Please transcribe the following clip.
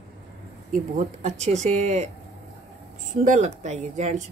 ये बहुत अच्छे से सुंदर लगता है ये जेंट्स।